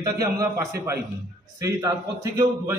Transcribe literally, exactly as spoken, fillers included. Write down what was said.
নেতাকে আমরা পাশে পাইনি। সেই তারপর থেকেও দু।